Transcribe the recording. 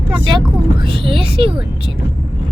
দেখো, শেষই হচ্ছে না।